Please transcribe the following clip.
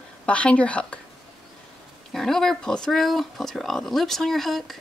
behind your hook. Yarn over, pull through, pull through all the loops on your hook.